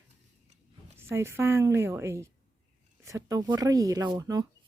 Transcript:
ใส่ฟางแล้วไอ้สตรอเบอรี่เราเนาะ